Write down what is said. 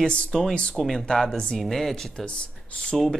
Questões comentadas e inéditas sobre